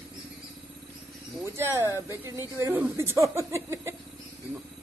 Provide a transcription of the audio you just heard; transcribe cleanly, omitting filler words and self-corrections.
പൂച്ച പെറ്റിണീറ്റ് വരുമ്പോ പിടിച്ചോളും നിന്നെ. തിന്നോ.